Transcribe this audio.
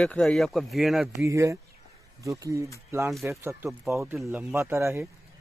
देख रहे हैं ये आपका VNR B है, जो कि प्लांट देख सकते हो बहुत ही लंबा तरह है।